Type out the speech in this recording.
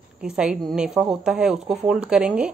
की साइड नेफा होता है उसको फोल्ड करेंगे।